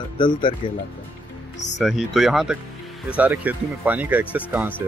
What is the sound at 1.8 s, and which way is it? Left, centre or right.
Speech, centre.